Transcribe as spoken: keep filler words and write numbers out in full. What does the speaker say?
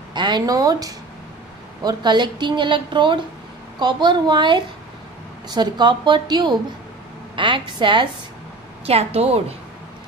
Anode or collecting electrode, copper wire, sorry, copper tube acts as cathode.